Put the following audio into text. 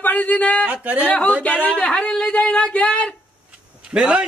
પાડી હતી ને. આ કર્યા એટલે હું કેરી બેહારીને લઈ જાય ના ઘેર. મેલો.